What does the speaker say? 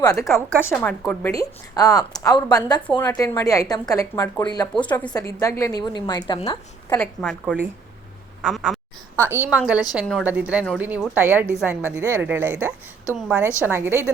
ಅದಕ್ಕೆ ಅವಕಾಶ ಮಾಡಿಕೊಡ್ಬೇಡಿ. ಅವ್ರು ಬಂದಾಗ ಫೋನ್ ಅಟೆಂಡ್ ಮಾಡಿ ಐಟಮ್ ಕಲೆಕ್ಟ್ ಮಾಡ್ಕೊಳ್ಳಿ, ಇಲ್ಲ ಪೋಸ್ಟ್ ಆಫೀಸಲ್ಲಿ ಇದ್ದಾಗಲೇ ನೀವು ನಿಮ್ಮ ಐಟಮ್ನ ಕಲೆಕ್ಟ್ ಮಾಡ್ಕೊಳ್ಳಿ. ಈ ಮಂಗಲ ಚೈನ್ ನೋಡೋದಿದ್ರೆ ನೋಡಿ ನೀವು, ಟೈರ್ ಡಿಸೈನ್ ಬಂದಿದೆ, ಎರಡೆಳೆ ಇದೆ, ತುಂಬಾ ಚೆನ್ನಾಗಿದೆ ಇದು.